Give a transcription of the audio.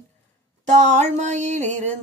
தாழ்மையில்.